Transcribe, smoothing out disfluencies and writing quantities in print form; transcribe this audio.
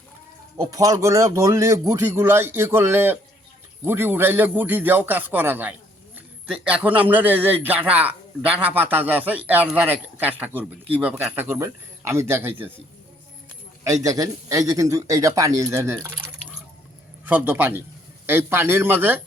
ও ফলগুলো ধরলে গুটিগুলাই করলে, গুটি উঠাইলে গুটি দিয়েও কাজ করা যায়। তো এখন আপনার এই যে ডাঁটা ডাঁটা পাতা যা আছে এর দ্বারা কাজটা করবেন। কীভাবে কাজটা করবেন আমি দেখাইতেছি। এই দেখেন, এই যে কিন্তু এইটা পানি, এই দেখেন সদ্য পানি, এই পানির মাঝে।